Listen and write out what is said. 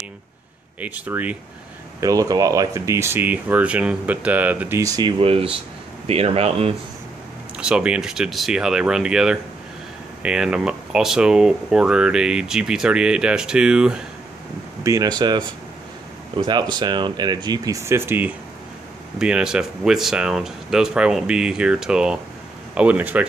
H3. It'll look a lot like the DC version, but the DC was the Intermountain, so I'll be interested to see how they run together. And I'm also ordered a GP38-2 BNSF without the sound and a GP50 BNSF with sound. Those probably won't be here till, I wouldn't expect